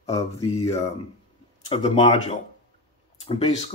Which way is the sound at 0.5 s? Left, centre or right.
Left.